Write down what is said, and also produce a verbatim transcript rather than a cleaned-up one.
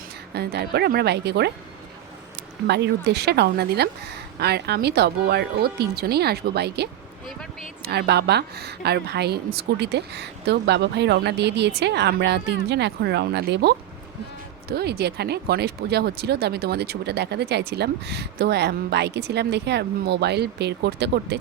তারপর আমরা বাইকে করে বাড়ির উদ্দেশ্যে রওনা দিলাম। আর আমি, তব আর ও তিনজনেই আসবো বাইকে, আর বাবা আর ভাই স্কুটিতে। তো বাবা ভাই রওনা দিয়ে দিয়েছে, আমরা তিনজন এখন রওনা দেব। তো এই যে এখানে গণেশ পূজা হচ্ছিলো, তো আমি তোমাদের ছবিটা দেখাতে চাইছিলাম। তো বাইকে ছিলাম দেখে আর মোবাইল বের করতে করতে।